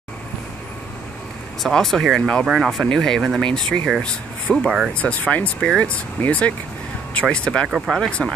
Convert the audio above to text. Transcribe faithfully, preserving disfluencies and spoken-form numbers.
So also here in Melbourne, off of New Haven, the main street here is Foobar. It says fine spirits, music, choice tobacco products, and